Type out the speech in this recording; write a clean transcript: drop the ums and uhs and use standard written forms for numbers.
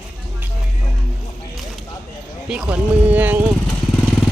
พี่ขวัญเมือง